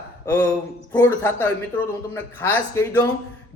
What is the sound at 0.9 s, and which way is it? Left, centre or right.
A man's voice, centre.